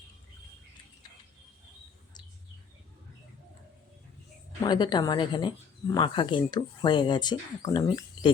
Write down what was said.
ময়দাটা আমার এখানে মাখা কিন্তু হয়ে গেছে। এখন আমি।